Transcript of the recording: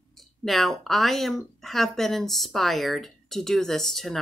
Now, I have been inspired to do this tonight.